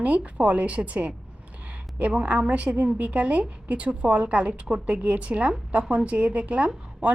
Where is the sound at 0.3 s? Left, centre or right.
Right.